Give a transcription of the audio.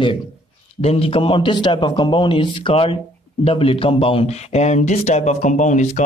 Then the compound, this type of compound is called doublet compound, and this type of compound is called.